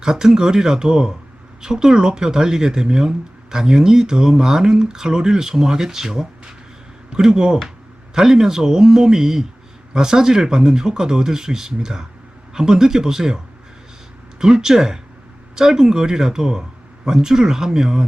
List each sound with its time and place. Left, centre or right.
0.0 s speech: centre